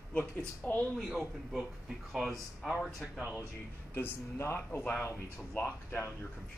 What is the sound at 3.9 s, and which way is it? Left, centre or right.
Speech, left.